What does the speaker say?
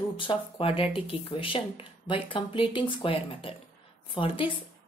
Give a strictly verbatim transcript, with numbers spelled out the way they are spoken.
Roots of quadratic equation by completing square method. For this,